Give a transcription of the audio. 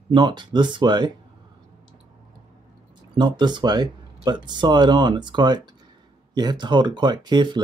Not this way, not this way, but side on. You have to hold it quite carefully.